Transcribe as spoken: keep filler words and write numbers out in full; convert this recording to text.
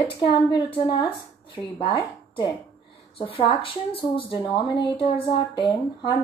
It can be written as three by ten. So fractions whose denominators are ten, hundred.